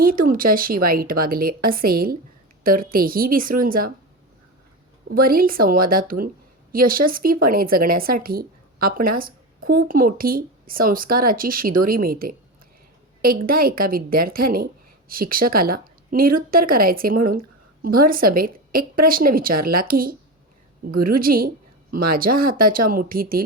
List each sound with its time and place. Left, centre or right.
0.0 s a woman's voice: right
5.0 s a woman's voice: right